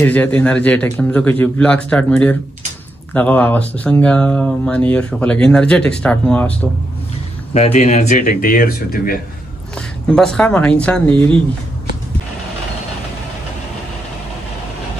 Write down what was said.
زیات انرژیټک یم، ځکه چې vlog start مې ډېر دغه واغستو، څنګه معنی یې شو، خو لږ energetic start مو واغستو. دا دې energetic دی، ير شو ته بیا. بس خامخا انسان دی یریږي.